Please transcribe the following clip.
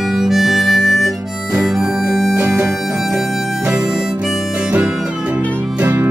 (no speech)